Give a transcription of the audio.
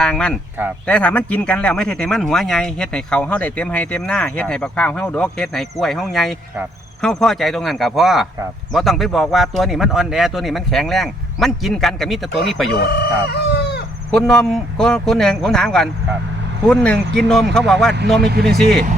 างมัน ครับ แต่ถ้ามันกินกันแล้วไม่เฮ็ดให้มันหัวใหญ่เฮ็ดให้เขาเฮาได้เต็มไฮ่เต็มหน้าเฮ็ดให้บักพร้าวเฮาดกเฮ็ดให้กล้วยเฮาใหญ่ ครับ เฮาพอใจตรงนั้นก็พอ ครับ บ่ต้องไปบอกว่าตัวนี้มันอ่อนแอตัวนี้มันแข็งแรง มันกินกันก็มีแต่ตัวมีประโยชน์ ครับ คุณนมคุณหนึ่งผมถามก่อน ครับ คุณหนึ่งกินนมเขาบอกว่านมมีจุลินทรีย์